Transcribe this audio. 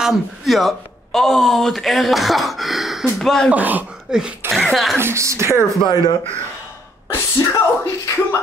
Ja. Oh, wat erg. Mijn buik. Oh, ik sterf bijna. Zo, ik hem.